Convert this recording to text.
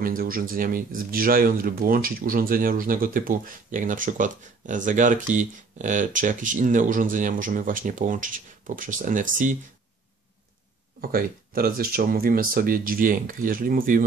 Między urządzeniami, zbliżając lub łączyć urządzenia różnego typu, jak na przykład zegarki czy jakieś inne urządzenia możemy właśnie połączyć poprzez NFC. Ok, teraz jeszcze omówimy sobie dźwięk. Jeżeli mówimy